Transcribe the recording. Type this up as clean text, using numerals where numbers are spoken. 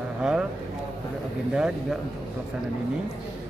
Hal agenda juga untuk pelaksanaan ini.